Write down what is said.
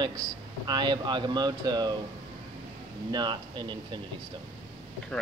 Eye of Agamotto, not an Infinity Stone.